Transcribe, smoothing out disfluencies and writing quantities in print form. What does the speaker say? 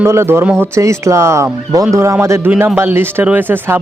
মন্ডলের ধর্ম হচ্ছে ইসলাম। বন্ধুরা, আমাদের 2 নাম্বার লিস্টে রয়েছে।